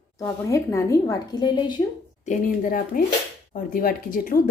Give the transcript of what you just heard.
તો આપણે એક નાની વાટકી લઈ લઈશું. તેની અંદર આપણે અડધી વાટકી જેટલું.